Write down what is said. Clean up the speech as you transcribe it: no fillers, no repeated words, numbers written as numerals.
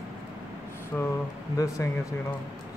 So this thing is, you know,